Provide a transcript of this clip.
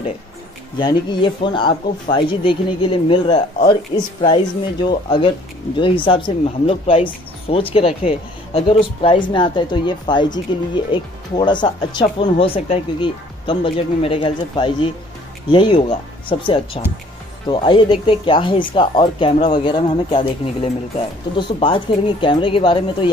है, यानी कि ये फ़ोन आपको 5G देखने के लिए मिल रहा है। और इस प्राइस में जो हिसाब से हम लोग प्राइस सोच के रखे, अगर उस प्राइस में आता है तो ये 5G के लिए एक थोड़ा सा अच्छा फ़ोन हो सकता है, क्योंकि कम बजट में मेरे ख्याल से 5G यही होगा सबसे अच्छा। तो आइए देखते हैं क्या है इसका और कैमरा वगैरह में हमें क्या देखने के लिए मिलता है। तो दोस्तों बात करेंगे कैमरे के बारे में, तो।